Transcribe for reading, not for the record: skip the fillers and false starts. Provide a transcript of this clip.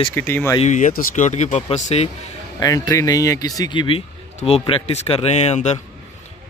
इसकी टीम आई हुई है तो सिक्योरिटी की पर्पज़ से एंट्री नहीं है किसी की भी, तो वो प्रैक्टिस कर रहे हैं अंदर।